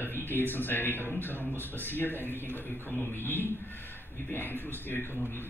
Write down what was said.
Wie geht es uns eigentlich rundherum, was passiert eigentlich in der Ökonomie, wie beeinflusst die Ökonomie die